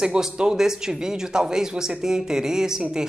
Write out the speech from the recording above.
Você gostou deste vídeo? Talvez você tenha interesse em ter